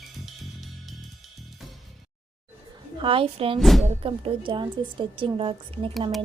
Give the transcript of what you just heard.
Hi friends, welcome to Jhansi stitching vlogs. இன்றைக்கி நம்ம